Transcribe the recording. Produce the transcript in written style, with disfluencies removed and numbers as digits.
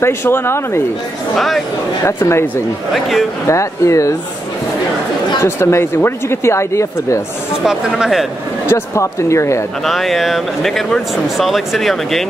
Spatial Anonymy. Hi. That's amazing. Thank you. That is just amazing. Where did you get the idea for this? Just popped into my head. Just popped into your head. And I am Nick Edwards from Salt Lake City. I'm a game